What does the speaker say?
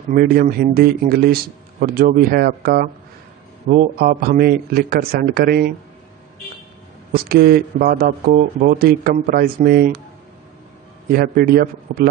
Medium Hindi, English और जो भी है आपका, वो आप हमें लिखकर सेंड करें। उसके बाद आपको बहुत ही कम प्राइस में यह पीडीएफ उपलब्ध।